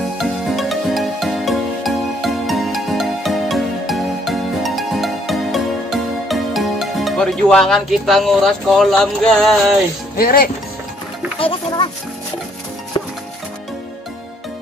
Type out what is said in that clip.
Perjuangan kita nguras kolam, guys. Ayo, Rek.